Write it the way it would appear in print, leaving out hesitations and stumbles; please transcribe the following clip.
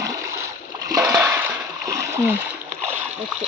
ಅಷ್ಟೇ.